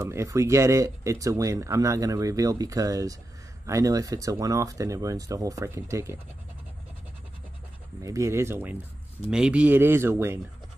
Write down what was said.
If we get it, it's a win. I'm not going to reveal because I know if it's a one-off, then it ruins the whole freaking ticket. Maybe it is a win. Maybe it is a win.